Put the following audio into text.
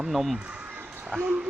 ำนม นม